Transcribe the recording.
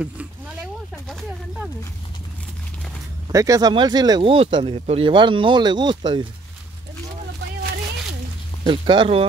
No le gustan cocidos entonces. Es que a Samuel sí le gustan, dice, pero llevar no le gusta, dice. Pero no se lo puede llevar él. El carro.